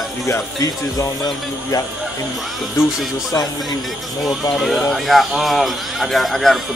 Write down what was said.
You got features on them? You got any producers or something we need to know about? Yeah, I got a